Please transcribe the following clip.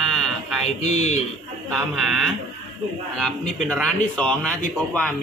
ใครที่ตามหา นะครับนี่เป็นร้านที่สองนะที่พบว่า